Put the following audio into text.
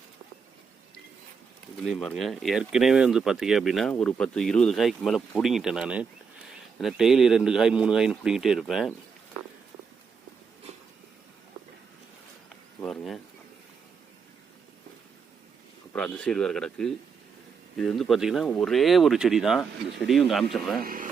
இதுலேயும் பாருங்கள், ஏற்கனவே வந்து பார்த்தீங்க அப்படின்னா ஒரு 10-20 காய்க்கு மேலே பிடுங்கிட்டேன் நான். ஏன்னா டெய்லி 2 காய் 3 காயின்னு பிடுங்கிட்டே இருப்பேன். பாருங்க, அப்புறம் அந்த சைடு வேறு கிடக்கு. இது வந்து பார்த்திங்கன்னா ஒரே ஒரு செடி தான். இந்த செடியும் காமிச்சிடுறேன்.